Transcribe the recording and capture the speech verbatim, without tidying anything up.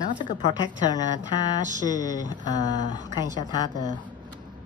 然后这个 protector 呢，它是呃，看一下它的。